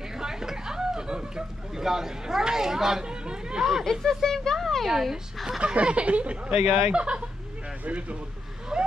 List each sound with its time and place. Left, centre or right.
0.2 s speech: centre
3.6 s speech: centre
5.6 s speech: right
6.5 s speech: right
6.9 s speech: right
8.7 s vehicle: centre